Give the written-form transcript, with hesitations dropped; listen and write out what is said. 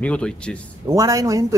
見事一致です。お笑いのエント